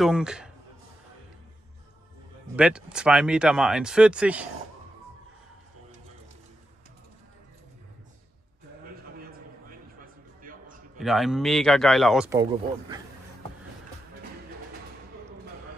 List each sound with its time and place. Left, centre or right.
0.0 s speech: centre
2.5 s speech: centre
9.2 s a sound: right
11.0 s speech: centre